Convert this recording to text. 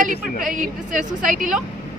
ఇప్పుడు ఈ సొసైటీలో?